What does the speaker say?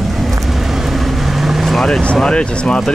Смотрите, смотрите, смотрите.